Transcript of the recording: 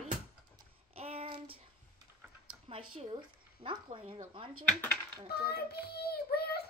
And my shoes, not going in the laundry. Barbie, where's